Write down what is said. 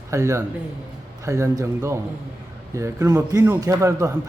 8년. 네. 8년 정도? 예. 예, 그럼 뭐 비누 개발도 한